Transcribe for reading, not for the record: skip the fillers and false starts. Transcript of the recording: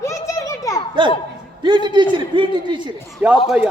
Teacher கிட்ட. ஏய், PT teacher, PT teacher. யா பையா.